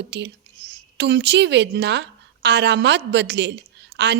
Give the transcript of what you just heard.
होतील. तुमची वेदना आरामात बदलेल. आणि.